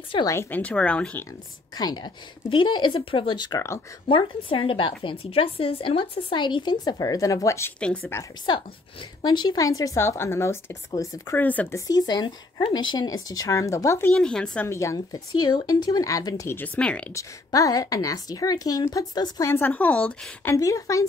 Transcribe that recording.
Her life into her own hands. Kinda. Vita is a privileged girl, more concerned about fancy dresses and what society thinks of her than of what she thinks about herself. When she finds herself on the most exclusive cruise of the season, her mission is to charm the wealthy and handsome young Fitzhugh into an advantageous marriage. But a nasty hurricane puts those plans on hold, and Vita finds